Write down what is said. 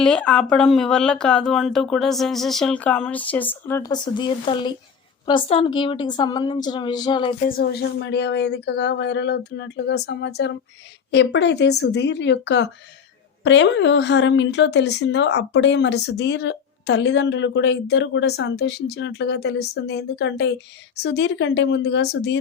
ఆపడం మీ వల్ల కాదు అంటూ కూడా సెన్సేషనల్ కామెంట్స్ చేశారట సుధీర్ తల్లి. ప్రస్తుతానికి వీటికి సంబంధించిన విషయాలు అయితే సోషల్ మీడియా వేదికగా వైరల్ అవుతున్నట్లుగా సమాచారం. ఎప్పుడైతే సుధీర్ యొక్క ప్రేమ వ్యవహారం ఇంట్లో తెలిసిందో అప్పుడే మరి సుధీర్ తల్లిదండ్రులు కూడా ఇద్దరు కూడా సంతోషించినట్లుగా తెలుస్తుంది. ఎందుకంటే సుధీర్ కంటే ముందుగా సుధీర్.